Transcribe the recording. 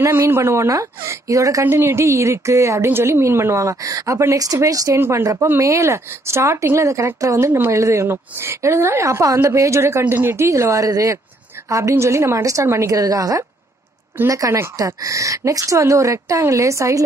என்ன மீன் பண்ணுவோம்னா இதோட கண்டினியூட்டி இருக்குது அப்படின்னு சொல்லி மீன் பண்ணுவாங்க. அப்போ next page turn பண்ணுறப்ப மேலே ஸ்டார்டிங்கில் அந்த கனெக்டரை வந்து நம்ம எழுதிடணும். எழுதுனா அப்போ அந்த பேஜோட கண்டினியூட்டி இதில் வருது அப்படின்னு சொல்லி நம்ம அண்டர்ஸ்டாண்ட் பண்ணிக்கிறதுக்காக இந்த கனெக்டர். நெக்ஸ்ட் வந்து ஒரு ரெக்டாங்கிள் சைடில்.